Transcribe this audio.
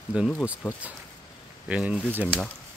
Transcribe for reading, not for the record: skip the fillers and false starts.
D'un nouveau spot. Il y en a une deuxième là.